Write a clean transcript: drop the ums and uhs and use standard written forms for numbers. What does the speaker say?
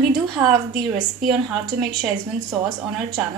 We do have the recipe on how to make Schezwan sauce on our channel.